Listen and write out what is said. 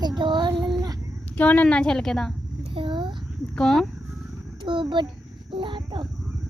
دو ننا۔ کیوں ننا چھلکے دا؟ دو۔ کیوں؟ توں۔